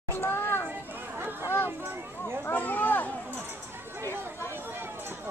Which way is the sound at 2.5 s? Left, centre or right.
Left.